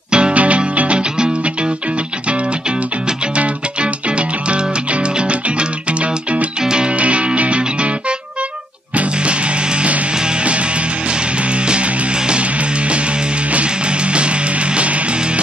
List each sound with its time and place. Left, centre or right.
0.1 s music: right
6.6 s music: centre
7.0 s music: right
8.9 s music: right
11.6 s music: right